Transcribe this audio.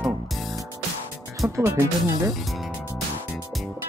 형, 철도가 괜찮은데?